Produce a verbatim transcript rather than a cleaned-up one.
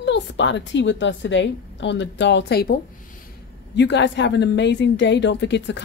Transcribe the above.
Little spot of tea with us today on the doll table. You guys have an amazing day. Don't forget to